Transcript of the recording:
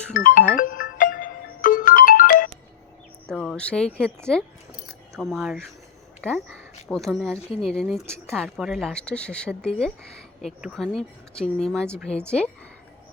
রসুন খায়। তো সেই ক্ষেত্রে তোমারটা প্রথমে আর কি নেড়ে নিচ্ছি, তারপরে লাস্টে শেষের দিকে একটুখানি চিংড়ি মাছ ভেজে।